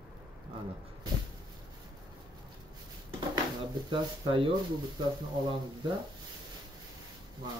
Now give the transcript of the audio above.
Aniq. Bittasi tayyor, bu bittasini olamizda. Mana.